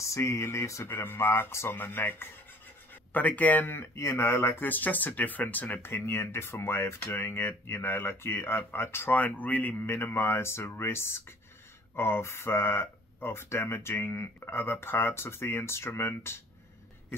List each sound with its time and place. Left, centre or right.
0.0 s speech: left
0.9 s speech: left
3.1 s speech: left
3.7 s speech: left
4.6 s speech: left
5.8 s speech: left
7.1 s speech: left
9.2 s speech: left
9.8 s speech: left